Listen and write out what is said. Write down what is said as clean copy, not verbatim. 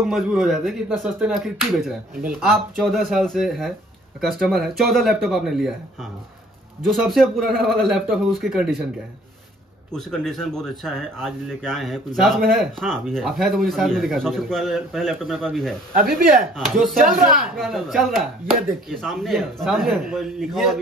मजबूर हो जाते हैं कि इतना सस्ते में आखिर क्यों बेच रहे हैं। आप 14 साल से हैं, कस्टमर है, 14 लैपटॉप आपने लिया है। हाँ। जो सबसे पुराना वाला लैपटॉप है उसकी कंडीशन क्या है? उसकी कंडीशन बहुत अच्छा है, आज लेके आए हैं कुछ साथ में है? हाँ अभी है। आप है तो मुझे साथ में दिखा दीजिए। सबसे पहले लैपटॉप मेरे पास अभी है। अभी भी है? हाँ। जो चल रहा है, चल रहा है। ये देखिए सामने है, सामने है। लिखा हुआ।